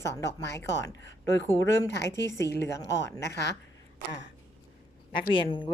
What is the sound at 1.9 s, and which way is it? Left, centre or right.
Speech, left.